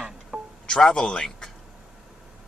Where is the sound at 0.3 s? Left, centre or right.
Right.